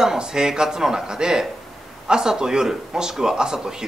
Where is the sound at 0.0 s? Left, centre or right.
Centre.